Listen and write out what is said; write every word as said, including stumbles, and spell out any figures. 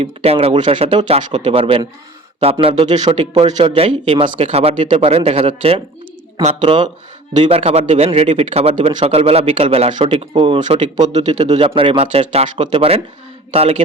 ট্যাংরা গুলশার সাথেও চাষ করতে পারবেন। তো আপনার যদি সঠিক পরিচর্যায় এই মাছকে খাবার দিতে পারেন, দেখা যাচ্ছে মাত্র দুইবার খাবার দিবেন, রেডি ফিড খাবার দিবেন সকালবেলা বিকালবেলা, সঠিক সঠিক পদ্ধতিতে যদি আপনার এই মাছের চাষ করতে পারেন তাহলে কিন্তু।